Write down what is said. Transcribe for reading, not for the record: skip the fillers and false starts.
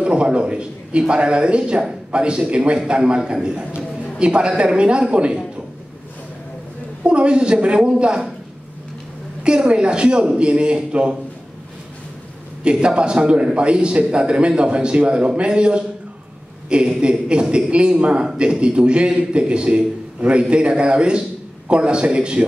Otros valores. Y para la derecha parece que no es tan mal candidato. Y para terminar con esto, uno a veces se pregunta qué relación tiene esto que está pasando en el país, esta tremenda ofensiva de los medios, este clima destituyente que se reitera cada vez, con las elecciones.